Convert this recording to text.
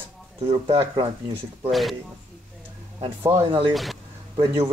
To your background music playing. And finally, when you